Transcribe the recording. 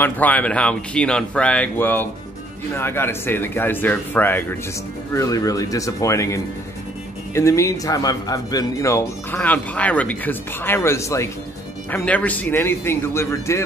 On Prime and how I'm keen on Frag, well, you know, I gotta say the guys there at Frag are just really, really disappointing. And in the meantime, I've been, you know, high on Pyra because Pyra's like, I've never seen anything deliver div.